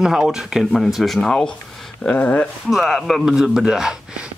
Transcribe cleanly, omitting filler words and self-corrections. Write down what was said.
Haut, kennt man inzwischen auch.